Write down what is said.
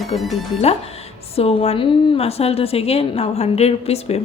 ಅನ್ಕೊತಿದ್ದಿಲ್ಲ. So one ಮಸಾಲೆ ದೋಸೆಗೆ ನಾವು 100 ರುಪೀಸ್ ಪೇ.